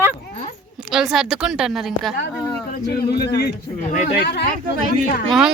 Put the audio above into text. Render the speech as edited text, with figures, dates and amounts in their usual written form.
వాళ్ళు సర్దుకుంటున్నారు ఇంకా. మొహం.